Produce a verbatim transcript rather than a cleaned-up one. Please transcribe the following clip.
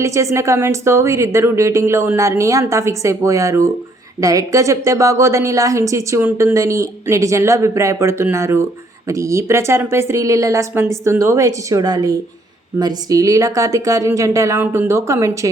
చేసిన కమెంట్స్తో వీరిద్దరూ డేటింగ్లో ఉన్నారని అంతా ఫిక్స్ అయిపోయారు. డైరెక్ట్గా చెప్తే బాగోదని ఇలా హింట్స్ ఇచ్చి ఉంటుందని నెటిజన్లు అభిప్రాయపడుతున్నారు. మరి ఈ ప్రచారంపై శ్రీలీల ఎలా స్పందిస్తుందో వేచి చూడాలి. మరి శ్రీలీల కార్తీక్ ఆర్యన్ జంట ఎలా ఉంటుందో కమెంట్ చేయండి.